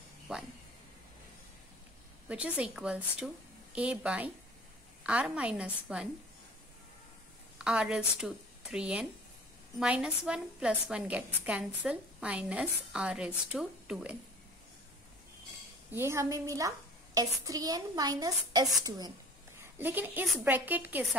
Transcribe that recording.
1, which is equals to a by r minus 1 r raised to 3n minus 1 plus 1 gets cancelled, minus r raised to 2n। ये हमें मिला S3n minus S2n, लेकिन इस bracket के साथ।